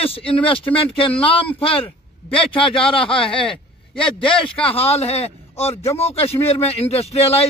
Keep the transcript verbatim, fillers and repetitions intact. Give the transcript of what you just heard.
इस इन्वेस्टमेंट के नाम पर बेचा जा रहा है। ये देश का हाल है और जम्मू कश्मीर में इंडस्ट्रियलाइज।